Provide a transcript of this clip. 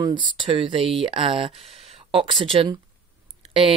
To the oxygen.